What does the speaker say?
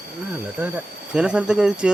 ചില സ്ഥലത്തൊക്കെ.